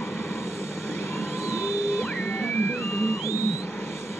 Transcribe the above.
(no speech)